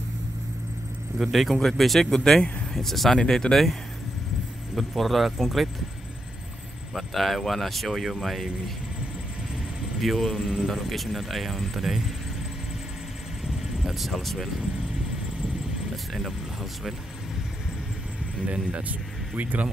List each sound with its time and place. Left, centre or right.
1.1 s speech: centre
4.7 s speech: centre
6.9 s speech: centre
9.9 s speech: centre
13.4 s vehicle: centre
16.1 s speech: centre
18.5 s speech: right